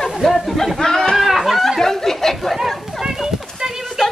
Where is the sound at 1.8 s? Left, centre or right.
Centre.